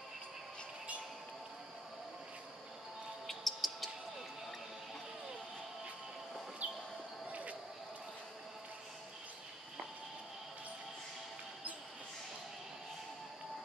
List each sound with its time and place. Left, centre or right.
3.3 s music: centre
6.6 s a sound: right
7.2 s basketball bounce: right